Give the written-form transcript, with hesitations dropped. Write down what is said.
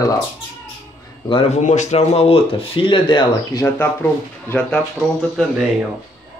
Lá, ó. Agora eu vou mostrar uma outra, filha dela, que já tá pronta também, ó.